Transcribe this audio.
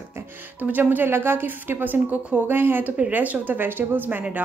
सकते हैं। तो जब मुझे लगा कि 50% कुक हो गए हैं तो फिर rest of the vegetables मैंने डाल।